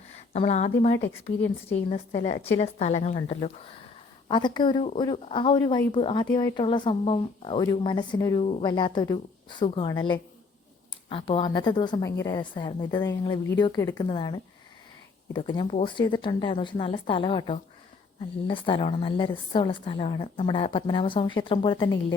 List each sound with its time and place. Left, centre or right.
0.3 s speech: left
0.9 s speech: left
1.7 s a woman's voice: left